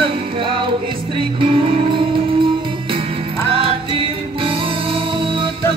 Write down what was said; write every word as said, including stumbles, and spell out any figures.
Engkau istriku, hatimu.